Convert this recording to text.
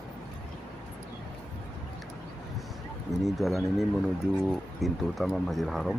Ini jalan ini menuju pintu utama Masjidil Haram.